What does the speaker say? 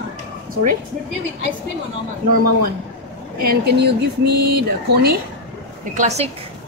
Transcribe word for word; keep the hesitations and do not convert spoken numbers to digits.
Sorry? Root beer with ice cream or normal? Normal one. And can you give me the coney? The classic?